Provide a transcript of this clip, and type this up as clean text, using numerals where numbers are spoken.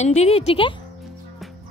दिदी टिका।